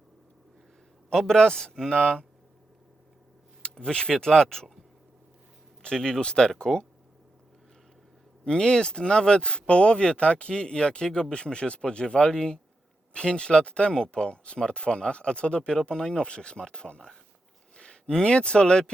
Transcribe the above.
Obraz na wyświetlaczu, czyli lusterku, nie jest nawet w połowie taki, jakiego byśmy się spodziewali 5 lat temu po smartfonach, a co dopiero po najnowszych smartfonach. Nieco lepiej.